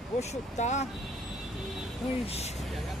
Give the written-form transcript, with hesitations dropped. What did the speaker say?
Vou chutar uns